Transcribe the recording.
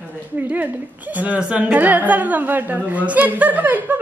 Video കണ്ടില്ലേ? നല്ല രസമുണ്ട്. നല്ല രസമാണ് സംഭവം കേട്ടോ. പക്ഷേ എത്ര വലിപ്പം.